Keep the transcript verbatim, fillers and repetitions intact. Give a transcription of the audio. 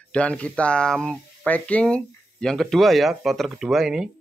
Dan kita packing yang kedua ya, kloter kedua ini.